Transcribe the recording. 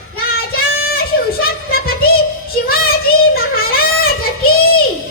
Raja Shivchhatrapati Shivaji Maharaj की.